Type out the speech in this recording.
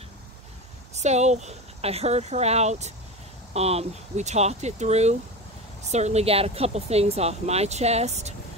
So I heard her out. We talked it through. Certainly got a couple things off my chest.